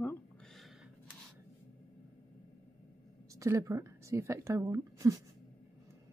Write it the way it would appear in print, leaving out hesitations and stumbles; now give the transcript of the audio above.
Well, it's deliberate, it's the effect I want.